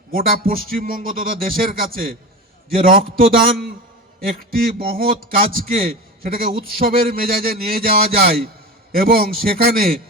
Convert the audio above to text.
গোটা পশ্চিমবঙ্গ তথা দেশের কাছে যে রক্তদান একটি মহৎ কাজকে সেটাকে উৎসবের মেজাজে নিয়ে যাওয়া যায় এবং সেখানে।